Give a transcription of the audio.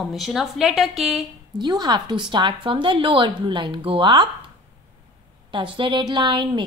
Formation of letter K. You have to start from the lower blue line. Go up, touch the red line, make